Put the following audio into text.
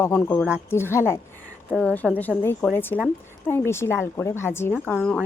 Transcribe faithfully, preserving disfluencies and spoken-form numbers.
কখন করবো, রাত্রির বেলায়? তো সন্ধে সন্ধেই করেছিলাম। তো আমি বেশি লাল করে ভাজি না, কারণ।